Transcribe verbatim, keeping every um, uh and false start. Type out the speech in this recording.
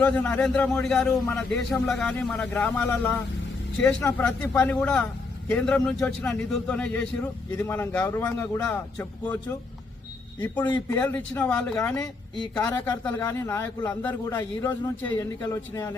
ఈరోజు నరేంద్ర మోడీ గారు మన దేశంలో కానీ మన గ్రామాలలో చేసిన ప్రతి పని కూడా కేంద్రం నుంచి వచ్చిన నిధులతోనే చేసిరు. ఇది మనం గౌరవంగా కూడా చెప్పుకోవచ్చు. ఇప్పుడు ఈ పేర్లు ఇచ్చిన వాళ్ళు కానీ, ఈ కార్యకర్తలు కానీ, నాయకులు అందరూ కూడా ఈ రోజు నుంచే ఎన్నికలు వచ్చినాయని.